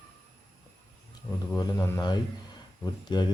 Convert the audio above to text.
അതുപോലെ നന്നായി വൃത്തിയാക്കി.